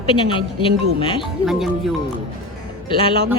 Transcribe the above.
เป็นยังไงยังอยู่ไหม มันยังอยู่ แล้วร้องไง